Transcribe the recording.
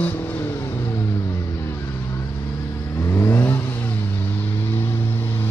(no speech)